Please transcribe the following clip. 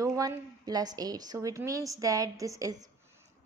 1 plus 8. So it means that this is